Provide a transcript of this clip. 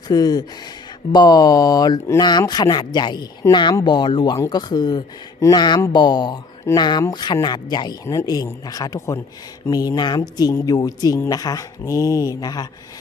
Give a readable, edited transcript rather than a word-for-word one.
คือ บ่อน้ำขนาดใหญ่ น้ำบ่อหลวงก็คือน้ำบ่อน้ำขนาดใหญ่นั่นเองนะคะ ทุกคนมีน้ำจริงอยู่จริงนะคะ นี่นะคะ